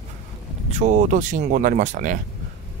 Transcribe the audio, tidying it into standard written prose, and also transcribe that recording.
ちょうど信号になりましたね。